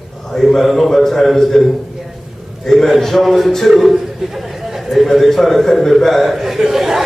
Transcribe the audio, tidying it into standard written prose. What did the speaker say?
Amen. I know my time is getting, amen. Jonah 2. Amen. They try to cut me back.